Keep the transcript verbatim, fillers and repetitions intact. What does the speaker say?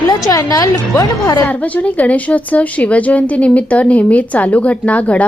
आपलं channel one Bharat. सार्वजनिक गणेशोत्सव, शिवजयंती निमित्त नेहमी चालू घटना घडा.